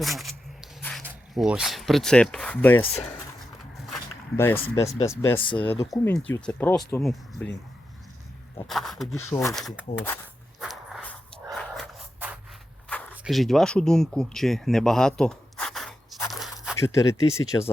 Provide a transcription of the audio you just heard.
Ось, прицеп без документів, це просто, ну, блін. Так, по дешевці, ось. Скажіть вашу думку, чи небагато 4 тисячі за